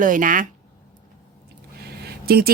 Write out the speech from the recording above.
เลยนะ จริง